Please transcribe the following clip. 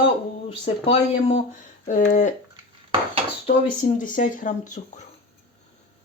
Усипаємо 180 грам цукру.